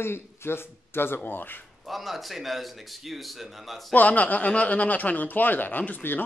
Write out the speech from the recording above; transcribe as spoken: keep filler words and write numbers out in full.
Just doesn't wash. Well, I'm not saying that as an excuse, and I'm not saying. Well, I'm not, I'm not, and I'm not trying to imply that. I'm just being